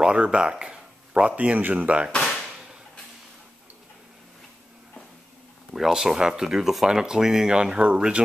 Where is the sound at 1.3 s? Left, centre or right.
Right.